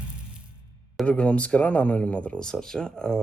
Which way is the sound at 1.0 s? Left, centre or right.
Centre.